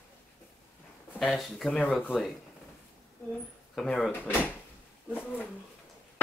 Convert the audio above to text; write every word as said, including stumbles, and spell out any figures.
Ashley, come here real quick. Mm-hmm. Come here real quick. What's wrong?